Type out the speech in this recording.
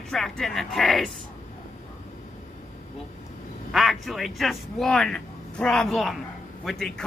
Tracked in the case. Well, actually, just one problem with the.